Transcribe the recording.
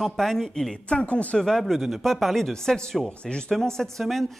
Champagne, il est inconcevable de ne pas parler de Celles-sur-Ource. Et justement, cette semaine,